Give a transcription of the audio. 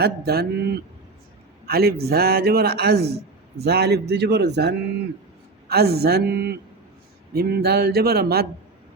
দান, আলিফ ঝা জবর আজ, জা আলিফ দুই জবর জান, আজান, মিম দাল জবর মাদ।